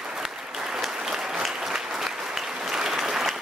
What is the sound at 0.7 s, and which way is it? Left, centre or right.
Applause, centre.